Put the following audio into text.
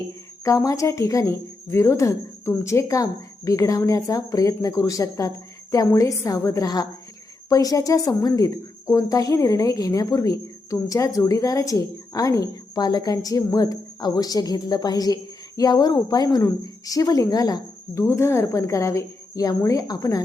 कामाच्या ठिकाणी विरोधक तुमचे काम बिघडवण्याचा प्रयत्न करू शकतात, त्यामुळे सावध राहा. पैशाच्या संबंधित कोणताही निर्णय घेण्यापूर्वी तुमच्या जोडीदाराचे आणि पालकांचे मत अवश्य घेतलं पाहिजे. यावर उपाय म्हणून शिवलिंगाला दूध अर्पण करावे. यामुळे आपणास